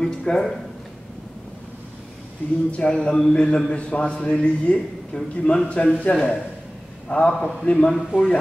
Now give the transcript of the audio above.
कर 3-4 लंबे लंबे श्वास ले लीजिए, क्योंकि मन चंचल है। आप अपने मन को यहाँ।